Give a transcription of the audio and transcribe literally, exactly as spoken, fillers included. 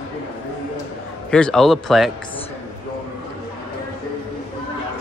Here's Olaplex.